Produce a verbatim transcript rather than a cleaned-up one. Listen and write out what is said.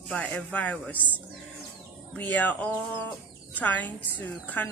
By a virus. We are all trying to kind.